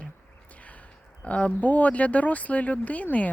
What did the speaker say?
Бо для дорослої людини.